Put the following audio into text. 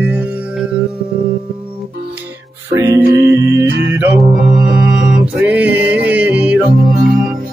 Freedom, freedom.